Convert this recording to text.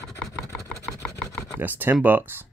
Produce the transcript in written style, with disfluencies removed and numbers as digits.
That's 10 bucks.